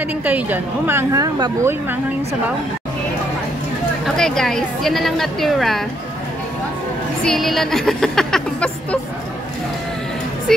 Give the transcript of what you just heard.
Na din kayo dyan. Oh, maanghang, baboy. Maanghang yung sabaw. Okay guys, yan na lang natira. Sili lang. Bastos.